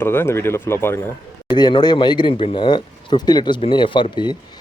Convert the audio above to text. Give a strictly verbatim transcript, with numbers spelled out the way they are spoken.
இந்த வீடியோவில் ஃபுல்லாக பாருங்கள். இது என்னுடைய மைக்ரீன் பின்னு, fifty litres பின்னு F R P.